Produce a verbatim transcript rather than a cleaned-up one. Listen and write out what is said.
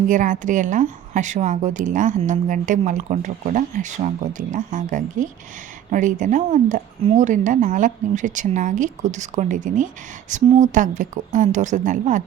ನಿಮಗೆ ರಾತ್ರಿ ಎಲ್ಲ ಹಸಿವಾಗೋದಿಲ್ಲ, ಹನ್ನೊಂದು ಗಂಟೆಗೆ ಮಲ್ಕೊಂಡ್ರೂ ಕೂಡ ಹಸಿವಾಗೋದಿಲ್ಲ. ಹಾಗಾಗಿ ನೋಡಿ, ಇದನ್ನು ಒಂದು ಮೂರಿಂದ ನಾಲ್ಕು ನಿಮಿಷ ಚೆನ್ನಾಗಿ ಕುದಿಸ್ಕೊಂಡಿದ್ದೀನಿ. ಸ್ಮೂತ್ ಆಗಬೇಕು, ನಾನು ತೋರಿಸಿದ್ನಲ್ವ.